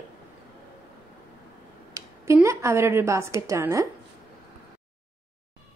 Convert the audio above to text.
പിന്നെ അവരുടെ ഒരു ബാസ്ക്കറ്റാണ്.